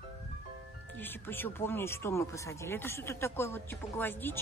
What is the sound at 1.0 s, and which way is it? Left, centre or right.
Speech, centre.